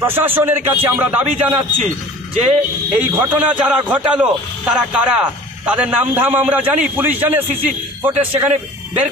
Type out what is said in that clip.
প্রশাসনের কাছে আমরা দাবি জানাচ্ছি যে এই ঘটনা যারা ঘটালো তারা কারা, তাদের নামধাম আমরা জানি, পুলিশ জানে, সিসি ফুটেজ সেখানে বের।